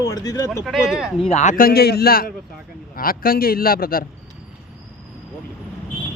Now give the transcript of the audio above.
ಹೊಡೆದಿದ್ರೆ ತಪ್ಪದು. ನೀನು ಹಾಕಂಗೆ ಇಲ್ಲ, ಹಾಕಂಗೆ ಇಲ್ಲ ಬ್ರದರ್.